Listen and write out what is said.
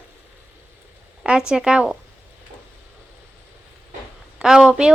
આ છે કાવો. કાવો પીવો.